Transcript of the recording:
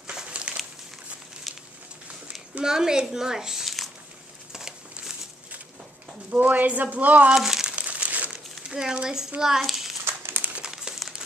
Mom is mush. Boy is a blob. Girl is slush.